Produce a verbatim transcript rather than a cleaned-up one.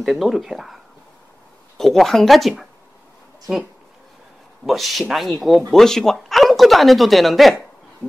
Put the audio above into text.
노력해라. 그거 한 가지만. 응. 뭐 신앙이고 무엇이고 아무것도 안 해도 되는데.